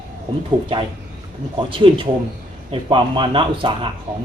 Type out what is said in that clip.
ผมถูกใจ ผมขอชื่นชมในความมานะอุตสาหะของ